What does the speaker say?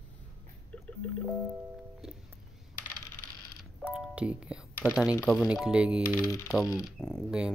ठीक है, पता नहीं कब निकलेगी, कब गेम।